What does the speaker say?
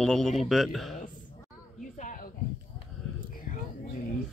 A little bit. Yes. You saw it? Okay.